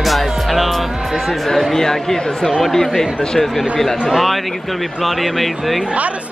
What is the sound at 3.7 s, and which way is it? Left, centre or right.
Speech, centre.